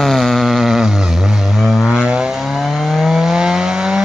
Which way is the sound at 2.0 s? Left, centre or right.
Centre.